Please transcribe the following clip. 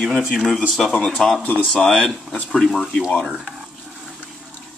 Even if you move the stuff on the top to the side, that's pretty murky water.